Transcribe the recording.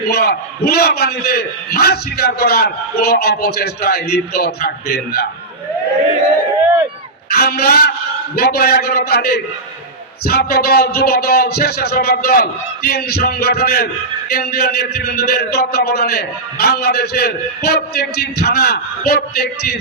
কোন ঘোলা পানিতে মাছ শিকার করার কোন অপচেষ্টায় লিপ্ত থাকবেন না। আমরা গত 11 তারিখ ছাত্র দল, যুব দল, স্বেচ্ছাসেবক দল তিন সংগঠনের কেন্দ্রীয় নেতৃবৃন্দদের তত্ত্বাবধানে বাংলাদেশের প্রত্যেকটি থানা, প্রত্যেকটি